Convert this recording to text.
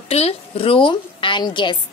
Total room and guest.